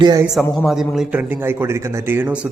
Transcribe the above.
ഈയിടെയായി സമൂഹ മാധ്യമങ്ങളിൽ ട്രെൻഡിംഗ് ആയിക്കൊണ്ടിരിക്കുന്ന രേണു.